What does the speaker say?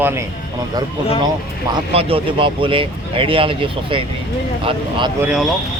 మనం జరుపుకుంటున్నాం. Mahatma Jyotiba Phule ideology society ఆధ్వర్యంలో.